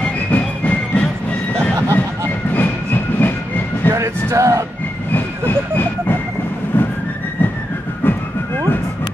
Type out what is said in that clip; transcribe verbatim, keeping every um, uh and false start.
Get it stabbed.